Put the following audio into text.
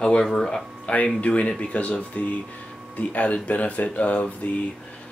However, I am doing it because of the added benefit of the